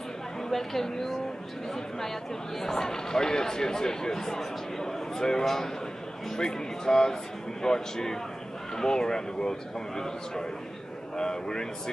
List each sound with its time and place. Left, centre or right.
0.5 s a woman's voice: centre